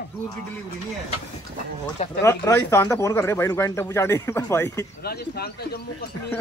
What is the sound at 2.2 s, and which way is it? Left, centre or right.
Speech, centre.